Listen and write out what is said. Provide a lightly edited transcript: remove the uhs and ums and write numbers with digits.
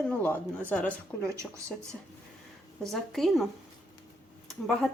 Ну ладно, зараз в кульочок все це закину. Багато.